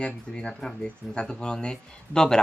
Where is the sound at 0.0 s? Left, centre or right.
Centre.